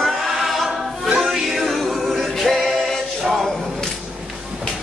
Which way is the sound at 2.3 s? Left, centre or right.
Centre.